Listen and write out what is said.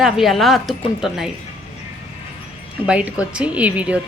అవి ఎలా అతుక్కుంటున్నాయి. బయటకు వచ్చి ఈ వీడియో.